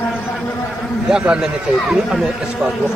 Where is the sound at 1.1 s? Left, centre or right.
Centre.